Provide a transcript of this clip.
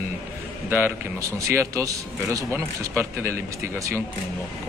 Dar que no son ciertos, pero eso, bueno, pues es parte de la investigación como